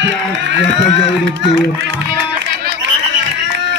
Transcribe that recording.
वापस जाऊ.